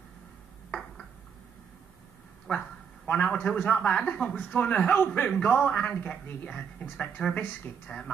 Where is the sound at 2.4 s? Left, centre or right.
Left.